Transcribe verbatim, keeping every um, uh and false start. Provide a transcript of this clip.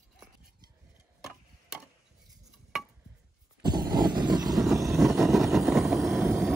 (no speech)